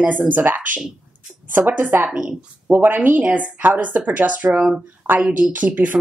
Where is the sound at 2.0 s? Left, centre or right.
Right.